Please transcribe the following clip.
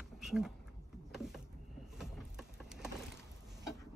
So.